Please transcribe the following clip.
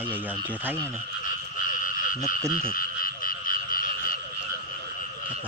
Giờ chưa thấy nữa nè, núp kính thiệt. Chắc là.